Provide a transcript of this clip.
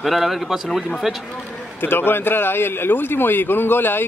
Esperar a ver qué pasa en la última fecha. Te tocó entrar ahí el último y con un gol ahí.